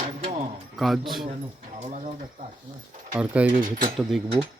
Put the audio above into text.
কাজ। আর্কাইভের ভেতরটা দেখব।